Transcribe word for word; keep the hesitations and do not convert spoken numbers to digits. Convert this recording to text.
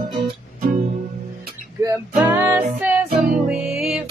Goodbye says I'm leaving.